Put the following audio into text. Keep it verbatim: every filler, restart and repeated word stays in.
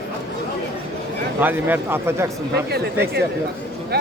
Hadi Mert, atacaksın. Supleks yapıyor.